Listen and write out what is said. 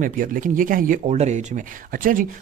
Appear, लेकिन ये क्या है, ये ओल्डर एज में। अच्छा जी।